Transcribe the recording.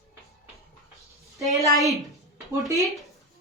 Tail it. Put it.